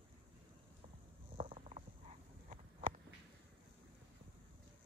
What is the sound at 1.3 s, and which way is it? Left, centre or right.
Stomach rumble, right.